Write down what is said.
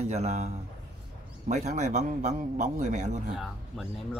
Giờ là mấy tháng này vắng vắng bóng người mẹ luôn hả? Dạ, mình em.